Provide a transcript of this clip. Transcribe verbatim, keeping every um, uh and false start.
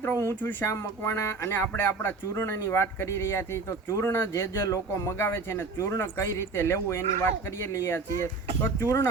મિત્રો, હું છું શ્યામ મકવાણા અને આપણે આપણા ચૂર્ણની વાત કરી રહ્યા છીએ. તો ચૂર્ણ જે જે લોકો મગાવે છે ને ચૂર્ણ કઈ રીતે લેવું એની વાત કરી રહ્યા છીએ. તો ચૂર્ણ.